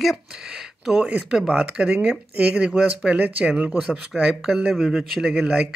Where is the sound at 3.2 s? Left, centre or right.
Right.